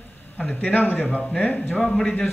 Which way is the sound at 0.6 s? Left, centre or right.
Left.